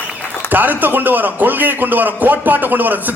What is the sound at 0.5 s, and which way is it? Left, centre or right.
A man's voice, right.